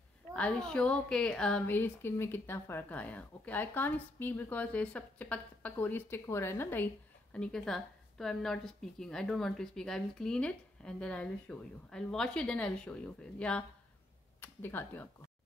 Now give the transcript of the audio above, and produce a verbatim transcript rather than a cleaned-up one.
I will show के uh, मेरी skin में कितना फ़र्क आया। Okay, I can't speak because ये सब चिपक चिपक हो रही, स्टिक हो रहा है ना दही हनी के साथ, तो I am not speaking, I don't want to speak. I will clean it and then I will show you, I will wash it, then I will show you. फिर या दिखाती हूँ आपको।